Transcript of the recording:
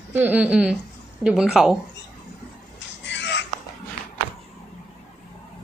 อืมอืมอืมอยู่บนเขา